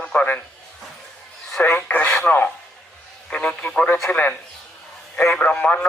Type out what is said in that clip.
করেন, সেই কৃষ্ণ তিনি কি করেছিলেন, এই ব্রহ্মাণ্ড।